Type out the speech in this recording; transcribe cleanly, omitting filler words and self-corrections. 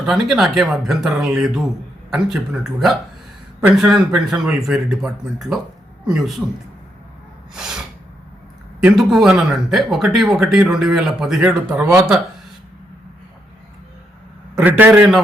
నాకేం అభ్యంతరం లేదు అని చెప్పినట్లుగా pension and pension welfare డిపార్ట్మెంట్లో న్యూస్ ఉంది. ఎందుకు అనంటే 1-1-2017 తర్వాత రిటైర్ అయిన.